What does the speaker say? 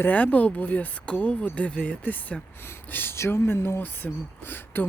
Треба обов'язково дивитися, що ми носимо.